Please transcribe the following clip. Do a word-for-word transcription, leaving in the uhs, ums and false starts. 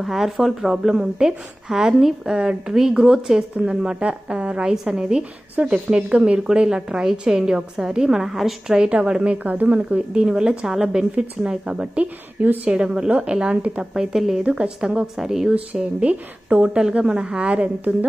Hair fall problem ఉంటే హెయిర్ని regrowth చేస్తుందన్నమాట రైస్ అనేది. సో డెఫినెట్గా మీరు కూడా ఇలా ట్రై చేయండి ఒకసారి. మన హెయిర్ స్ట్రైట్ అవ్వడమే కాదు, మనకు దీనివల్ల చాలా బెనిఫిట్స్ ఉన్నాయి కాబట్టి యూస్ చేయడం వల్ల ఎలాంటి తప్పు అయితే లేదు. ఖచ్చితంగా ఒకసారి యూస్ చేయండి. టోటల్గా మన హెయిర్ ఎంత ఉందో.